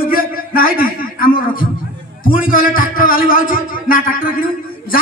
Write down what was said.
ନା ହେଇଠି ଆମର ରଖିବୁ। ପୁଣି କହିଲେ ଟ୍ରାକ୍ଟର ବାଲି ବାହାରୁଛି, ନା ଟ୍ରାକ୍ଟର କିଣିବୁ।